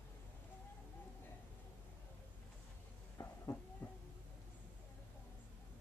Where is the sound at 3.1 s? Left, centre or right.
Left.